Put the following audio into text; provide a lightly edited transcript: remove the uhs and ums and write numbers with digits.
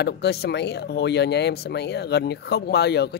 Động cơ xe máy hồi giờ nhà em xe máy gần như không bao giờ có.